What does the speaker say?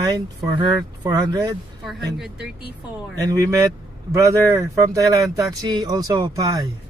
For her 400. 434. And we met brother from Thailand, taxi, also Pai.